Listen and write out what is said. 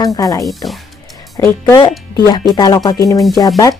Kala itu. Rieke Diah Pitaloka kini menjabat